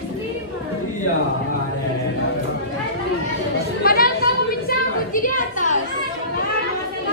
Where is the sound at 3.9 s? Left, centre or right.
Left.